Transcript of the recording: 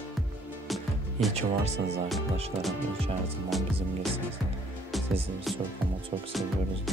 İyi ki varsınız arkadaşlarım. İyi ki her zaman bizimlesiniz. Sizleri çok ama çok seviyoruz.